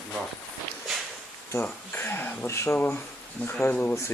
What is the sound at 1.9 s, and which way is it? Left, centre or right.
Speech, left.